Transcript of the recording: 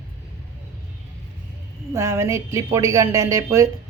അവന് ഇഡ്ഡലിപ്പൊടി കണ്ടതിന്റെ.